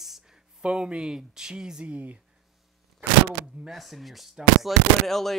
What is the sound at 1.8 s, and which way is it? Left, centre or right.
Speech, right.